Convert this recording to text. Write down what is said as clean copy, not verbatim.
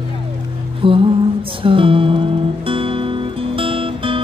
我走。